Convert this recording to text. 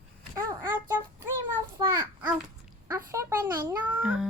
เอาจะฟี่มาฝากเอาฟี่ไปไหนเนาะ